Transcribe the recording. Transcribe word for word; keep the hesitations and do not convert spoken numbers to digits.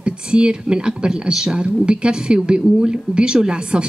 بتصير من أكبر الأشجار. وبكفي وبيقول وبيجوا العصافير.